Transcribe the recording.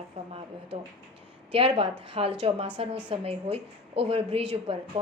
રાખવામાં આવ્યો હતો. ત્યારબાદ હાલ ચોમાસાનો સમય હોય ઓવરબ્રિજ ઉપર.